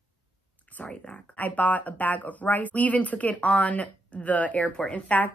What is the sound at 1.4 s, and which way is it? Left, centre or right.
Speech, left.